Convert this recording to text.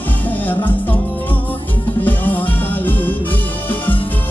แต่รักซ้อนไม่อ่อนใจ